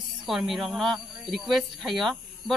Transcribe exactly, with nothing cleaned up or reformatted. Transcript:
Kormi rokno request khaio.